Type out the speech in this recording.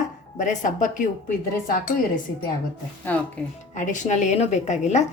ಬರೀ ಸಬ್ಬಕ್ಕಿ ಉಪ್ಪು ಇದ್ದರೆ ಸಾಕು, ಈ ರೆಸಿಪಿ ಆಗುತ್ತೆ. ಅಡಿಷ್ನಲ್ ಏನೂ ಬೇಕಾಗಿಲ್ಲ.